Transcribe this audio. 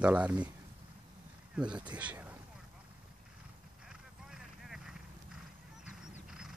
Dalármi vezetésével.